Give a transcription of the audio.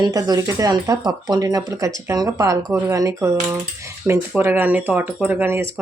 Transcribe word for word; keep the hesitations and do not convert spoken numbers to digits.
ఎంత దొరికితే అంత పప్పు వండినప్పుడు ఖచ్చితంగా పాలకూర కానీ, మెంతికూర కానీ, తోటకూర కానీ వేసుకొని.